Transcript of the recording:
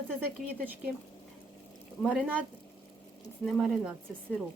Це за квіточки? Маринад, це не маринад, це сироп.